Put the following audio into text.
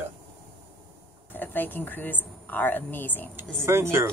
At Viking Cruise are amazing. This is Thank you.